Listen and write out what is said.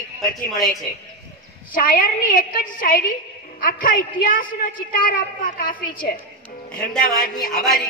પરથી મળે છે. શાયરની એક જ શાયરી આખા ઇતિહાસનો ચિતાર આપવા કાફી છે. અહેમદાબાદની આબાદી.